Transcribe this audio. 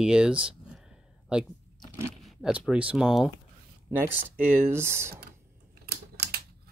Is. Like, that's pretty small. Next is